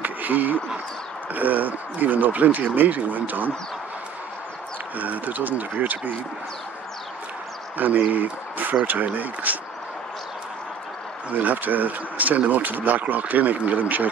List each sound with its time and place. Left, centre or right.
0.0 s a sound: right
1.3 s speech: right
4.9 s speech: right
7.7 s speech: right
11.3 s speech: right